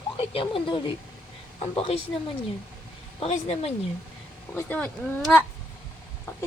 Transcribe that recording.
Bakit naman dali? Ang pakis naman yan. Pakis naman yan. Pakis naman. Mwah!